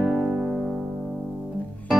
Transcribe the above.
(no speech)